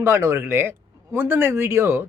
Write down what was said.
அன்பானவர்களே, முந்தின வீடியோ